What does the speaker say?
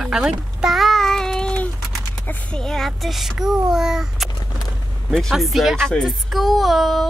I like. Bye. I'll see you after school. Make sure you drive safe. I'll see you after school.